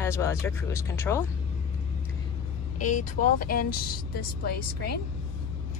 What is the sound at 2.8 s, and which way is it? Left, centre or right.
Speech, left.